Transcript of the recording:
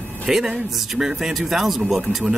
Hey there, this is JamirFan 2000. Welcome to another